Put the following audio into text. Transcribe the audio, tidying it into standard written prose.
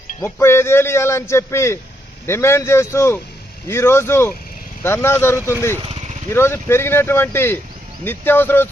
35,000 ఇవ్వాలని చెప్పి డిమాండ్ చేస్తూ ఈరోజు ధర్నా జరుగుతుంది. ఈరోజు పెరిగినటువంటి నిత్యావసర.